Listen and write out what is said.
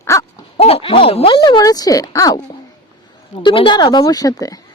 ও ও ময়লা পড়েছে। আও, তুমি দাঁড়াও বাবুর সাথে।